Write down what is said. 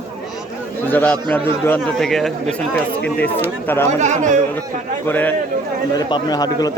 যারা আপনারা দূর দূরান্ত থেকে বেসন পেঁয়াজ কিনতে ইচ্ছুক, তারা আমাদের সঙ্গে যোগাযোগ করে আমাদের পাবনার হাটগুলোতে।